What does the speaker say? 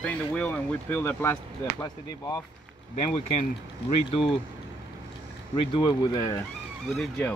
Paint the wheel and we peel the Plastidip off. Then we can redo it with this gel.